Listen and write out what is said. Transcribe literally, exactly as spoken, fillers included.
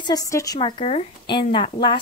A stitch marker in that last